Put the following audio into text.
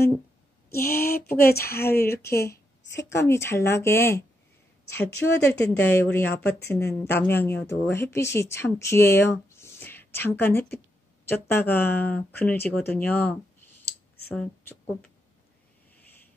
예쁘게 잘 이렇게 색감이 잘 나게 잘 키워야 될 텐데 우리 아파트는 남향이어도 햇빛이 참 귀해요. 잠깐 햇빛 쬐다가 그늘지거든요. 그래서 조금.